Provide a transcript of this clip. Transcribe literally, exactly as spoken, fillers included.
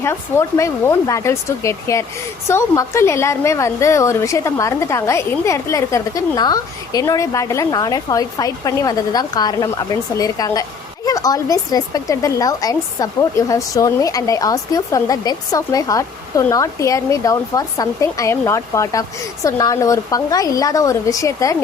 Have fought my own battles to get here. So மக்கள் எல்லாருமே வந்து ஒரு விஷயத்த மறந்துட்டாங்க. இந்த இடத்துல இருக்கிறதுக்கு நான் என்னுடைய பேட்டில் நானே ஃபைட் ஃபைட் பண்ணி வந்தது தான் காரணம் அப்படின்னு சொல்லியிருக்காங்க. I have always respected the love and support you have shown me, and I ask you from the depths of my heart to not tear me down for something I am not part of. So நான் ஒரு பங்கா இல்லாத ஒரு விஷயத்த.